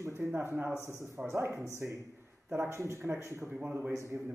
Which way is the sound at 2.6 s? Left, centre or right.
Right.